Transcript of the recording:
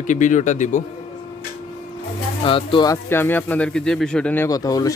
ভিডিওটা দিব। তো আজকে আমি আপনাদেরকে যে বিষয়টা নিয়ে কথা বলবো।